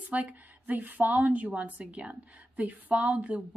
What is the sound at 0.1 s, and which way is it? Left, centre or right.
A woman's voice, right.